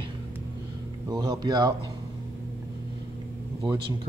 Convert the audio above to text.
It'll help you out. Avoid some